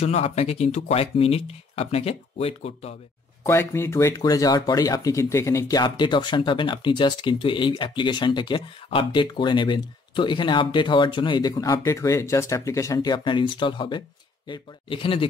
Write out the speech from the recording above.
জন্য আপনাকে কিন্তু কয়েক মিনিট আপনাকে ওয়েট করতে হবে। কয়েক মিনিট ওয়েট করে যাওয়ার পরেই আপনি কিন্তু এখানে একটি আপডেট অপশান পাবেন। আপনি জাস্ট কিন্তু এই অ্যাপ্লিকেশানটাকে আপডেট করে নেবেন। তো এখানে আপডেট হওয়ার জন্য এই দেখুন আপডেট হয়ে জাস্ট অ্যাপ্লিকেশানটি আপনার ইনস্টল হবে। এরপরে এখানে।